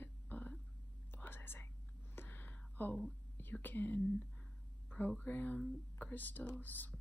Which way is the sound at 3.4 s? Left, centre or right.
Left.